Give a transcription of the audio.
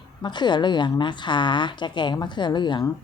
มะเขือเหลืองนะคะ จะแกงมะเขือเหลือง